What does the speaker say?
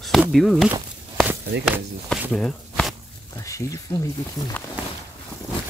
Subiu em mim. Cadê, cara? É. Tá cheio de formiga aqui, mano.